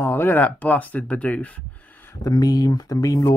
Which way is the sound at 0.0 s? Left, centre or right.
Left.